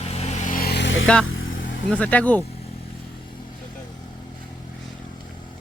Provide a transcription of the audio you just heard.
എക്കാ ഇന്ന് സെറ്റാക്കുവോ?